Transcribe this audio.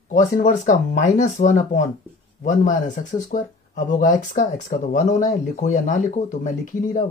Cos inverse का -1 upon 1 minus x square. अब होगा एक्स का, एक्स का तो 1 होना है, लिखो या ना लिखो तो मैं लिख ही नहीं रहा।